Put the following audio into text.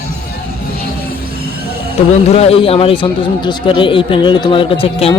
তো বন্ধুরা, এই আমার এই সন্তোষ মিত্র স্কোয়ারের এই প্যান্ডেলটি তোমাদের কাছে কেমন